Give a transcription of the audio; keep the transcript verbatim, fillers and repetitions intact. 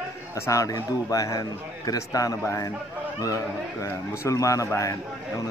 اسان وٽ هندو به آهن، ڪرستان به آهن، مسلمان به آهن. ۽.